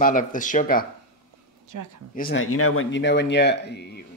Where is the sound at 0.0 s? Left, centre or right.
Centre.